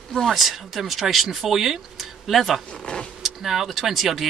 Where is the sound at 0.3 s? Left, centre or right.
Centre.